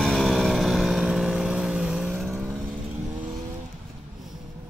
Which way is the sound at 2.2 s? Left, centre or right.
Centre.